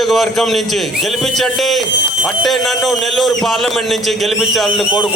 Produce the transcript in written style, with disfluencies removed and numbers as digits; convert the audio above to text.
వర్గం నుంచి గెలిపించండి. అట్టే నన్ను నెల్లూరు పార్లమెంట్ నుంచి గెలిపించాలని.